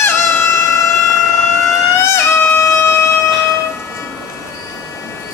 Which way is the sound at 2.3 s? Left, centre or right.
Left.